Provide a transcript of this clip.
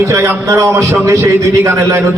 চাই আপনারাও আমার সঙ্গে সেই দুইটি গানের লাইন।